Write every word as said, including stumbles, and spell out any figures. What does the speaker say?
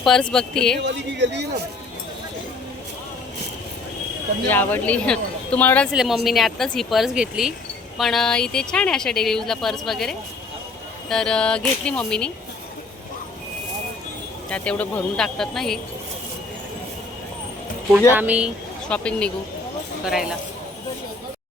Purse बघतीये. वाली की गली है ना. ही आवडली तुम्हाला वाटत असेल मम्मीने आत्ताच ही पर्स घेतली, पण अ, इथे छान आहे अशा डेली यूजला पर्स वगैरे. तर अ, घेतली मम्मीने. त्यात एवढं भरून टाकतात ना हे. आता आम्ही शॉपिंग निघू करायला.